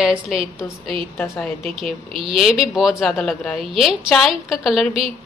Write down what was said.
इसलिए इतना सा है। देखिए ये भी बहुत ज़्यादा लग रहा है, ये चाय का कलर भी।